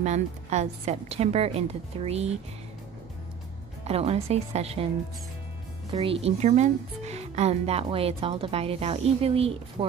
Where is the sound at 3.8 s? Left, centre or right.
Right.